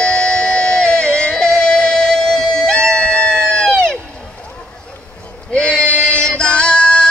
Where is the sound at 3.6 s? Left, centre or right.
Centre.